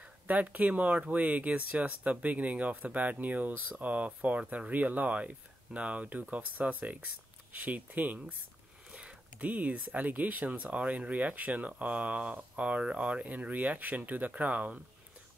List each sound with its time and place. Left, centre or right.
0.0 s speech: right
9.4 s speech: right